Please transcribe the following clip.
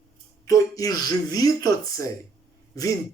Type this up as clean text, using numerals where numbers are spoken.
То і живіт оцей, він.